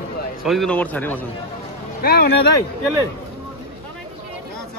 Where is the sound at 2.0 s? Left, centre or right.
Left.